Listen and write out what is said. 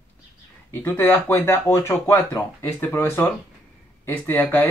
Y tú te das cuenta, 8, 4. Este profesor, este de acá.